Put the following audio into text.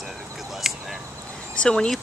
A good lesson there. So when you